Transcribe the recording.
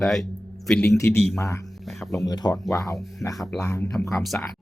ได้ feeling ที่ดีมากนะครับลงมือถอดวาล์วนะครับ ล้างทำความสะอาด